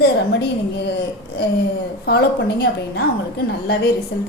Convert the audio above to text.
Remedy நீங்கள் follow பண்ணீங்க அப்படின்னா உங்களுக்கு நல்லாவே ரிசல்ட்.